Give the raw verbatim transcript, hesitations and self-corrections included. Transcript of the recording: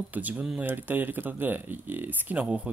っと自分のやりたいやり方で、好きな方法。